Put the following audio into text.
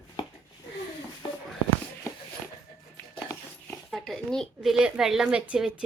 ഇനി ഇതിൽ വെള്ളം വെച്ച് വെച്ച്.